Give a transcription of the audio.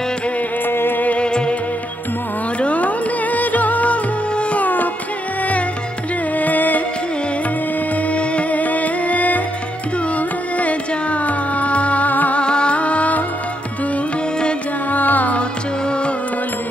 মরণের মুখে রেখে দূরে যাও, দূরে যাও চলে।